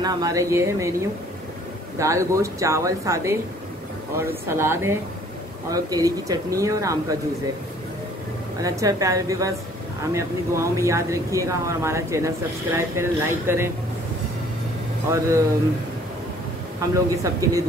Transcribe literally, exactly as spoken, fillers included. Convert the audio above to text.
हमारा ये है मेन्यू, दाल गोश्त चावल सादे और सलाद है और केरी की चटनी है और आम का जूस है। और अच्छा प्यारे व्यूअर्स, हमें अपनी दुआओं में याद रखिएगा और हमारा चैनल सब्सक्राइब करें, लाइक करें और हम लोग ये सब के लिए।